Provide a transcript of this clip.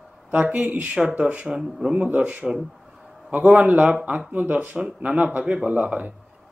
তাকেই ঈশ্বর দর্শন, ব্রহ্মদর্শন, ভগবান লাভ, আত্মদর্শন নানাভাবে বলা হয়।